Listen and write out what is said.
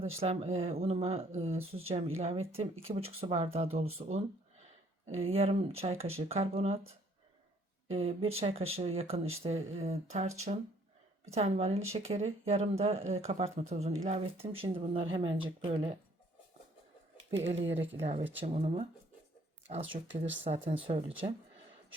Arkadaşlar, unuma süzeceğimi ilave ettim. 2,5 su bardağı dolusu un, yarım çay kaşığı karbonat, 1 çay kaşığı yakın işte tarçın, bir tane vanilya şekeri, yarım da kabartma tozunu ilave ettim. Şimdi bunları hemencik böyle bir eleyerek ilave edeceğim unumu. Az çok gelirse zaten söyleyeceğim.